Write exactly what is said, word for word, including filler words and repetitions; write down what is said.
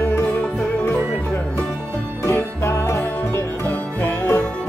Never returned. He's died in a camp.